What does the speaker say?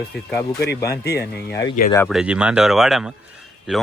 વ્યવસ્થિત કાબુ કરી બાંધી અને અહીંયા આવી ગયા હતા આપણે જે માંદાવર વાડામાં. એટલે.